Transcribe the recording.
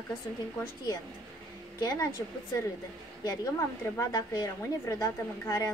Sunt inconștient. Ken a început să râdă, iar eu m-am întrebat dacă îi rămâne vreodată mâncarea.